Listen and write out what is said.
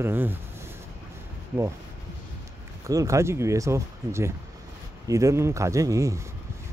뭐 그걸 가지기 위해서 이제 이러는 과정이.